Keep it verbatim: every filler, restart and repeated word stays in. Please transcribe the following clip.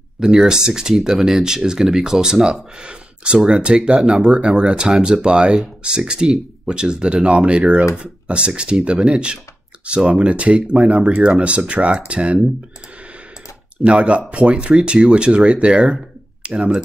The nearest sixteenth of an inch is gonna be close enough. So we're gonna take that number and we're gonna times it by sixteen, which is the denominator of a sixteenth of an inch. So I'm gonna take my number here, I'm gonna subtract ten. Now I got point three two, which is right there, and I'm gonna